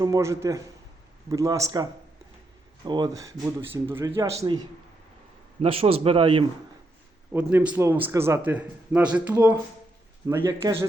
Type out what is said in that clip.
Можете, будь ласка. От, буду всім дуже вдячний. На що збираємо? Одним словом сказати, на житло, на яке житло?